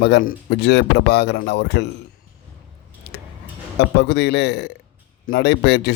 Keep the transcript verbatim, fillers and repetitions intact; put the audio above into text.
மகன் விஜயபிரபாகரன் அவர்கள் அப்பகுதியிலே நடைப்பயிற்சி.